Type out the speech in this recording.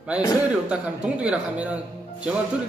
만약에 서열이 없다 하면 동등이라 하면은 제 말 들을.